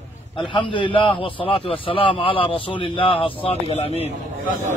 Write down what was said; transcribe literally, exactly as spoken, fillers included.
الحمد لله والصلاة والسلام على رسول الله الصادق الأمين.